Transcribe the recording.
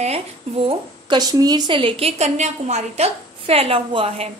वो कश्मीर से लेके कन्याकुमारी तक फैला हुआ है।